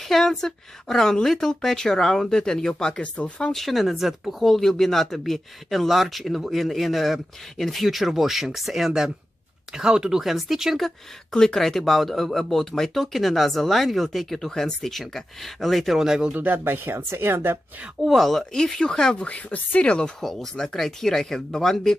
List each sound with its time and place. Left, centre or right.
0.1 s a woman's voice: centre
3.5 s speech: centre
11.3 s speech: centre
16.3 s speech: right
18.0 s speech: centre
18.5 s a woman's voice: centre
19.2 s speech: left
20.2 s a woman's voice: centre